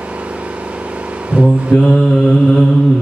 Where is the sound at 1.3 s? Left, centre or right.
Right.